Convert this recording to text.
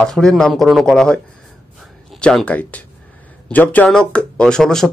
পাথরের নামকরণও করা হয় চার্নকাইট। Job Charnock 1600।